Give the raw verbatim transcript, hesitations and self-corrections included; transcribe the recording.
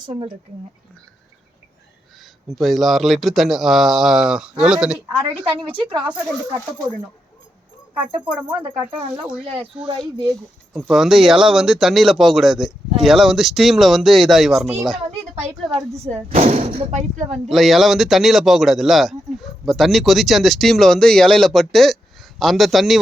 விஷயங்கள் இருக்குங்க. இப்போ இதில் அரை லிட்டரு தண்ணி, எவ்வளோ தண்ணி? அரை அடி தண்ணி வச்சு கிராஸாக ரெண்டு கட்டை போடணும். கட்டை போடும்போது அந்த கட்டை நல்லா உள்ள சூடாகி வேகும். இப்போ வந்து இலை வந்து தண்ணியில் போகக்கூடாது, இலை வந்து ஸ்டீமில் வந்து இதாகி வரணுங்களா? ஸ்டீம்ல வந்து இந்த பைப்ல வருது சார். இந்த பைப்ல வந்து இல்லை, இலை வந்து தண்ணியில் போகக்கூடாதுல்ல. இப்போ தண்ணி கொதிச்சு அந்த ஸ்டீமில் வந்து இலையில பட்டு அந்த தண்ணி.